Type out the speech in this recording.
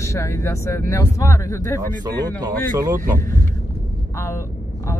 I da se ne ostvaruju definitivno. Apsolutno, apsolutno. Al